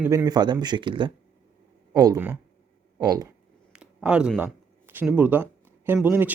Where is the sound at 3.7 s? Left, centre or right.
Centre.